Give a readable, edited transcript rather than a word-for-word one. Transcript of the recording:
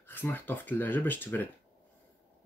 خصنا نحطوها في الثلاجة باش تبرد.